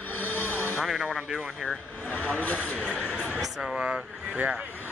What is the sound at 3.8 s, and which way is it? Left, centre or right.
Speech, right.